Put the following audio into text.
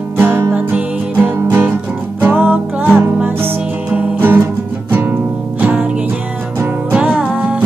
Tepat di detik-detik proklamasi. Harganya murah.